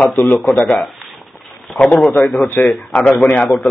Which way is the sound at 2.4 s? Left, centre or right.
Left.